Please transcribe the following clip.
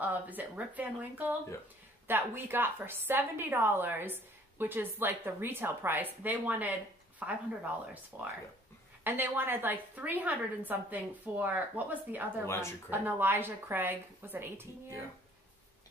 Of, is it Rip Van Winkle? Yeah. That we got for $70, which is like the retail price. They wanted $500 for. Yeah. And they wanted like 300 and something for, what was the other one? Elijah Craig. An Elijah Craig. Was it 18 year? Yeah.